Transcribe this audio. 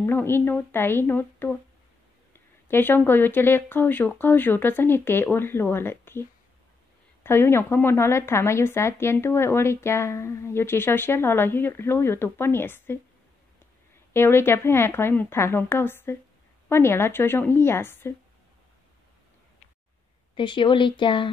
Lòng ít nô tay nô tua chạy trong cổ yêu chơi lên câu rủ cho này kể ôn lùa lại thiệt thầu yêu nhộng khó muốn nó lại thả mà yêu xã tiền tôi ô li cha yêu chỉ sau xe lo là lú yêu tụ bao nhiêu sư yêu li cha phải hai khỏi một thả lòng cao sư bao nhiêu là cho trong ý giả sư thế thì ô li cha.